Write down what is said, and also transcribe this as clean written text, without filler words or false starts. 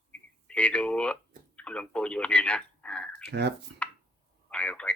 ที่ดู หลวงปู่อยู่นี่นะ ครับ ไป